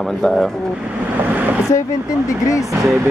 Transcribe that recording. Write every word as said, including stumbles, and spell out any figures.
Naman tayo. seventeen degrees.